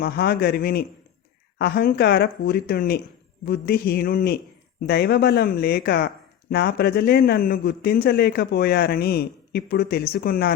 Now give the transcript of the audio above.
మహాగర్విని, అహంకార పూరితుణ్ణి, బుద్ధిహీనుణ్ణి, దైవబలం లేక నా ప్రజలే నన్ను గుర్తించలేకపోయారని ఇప్పుడు తెలుసుకున్నాను.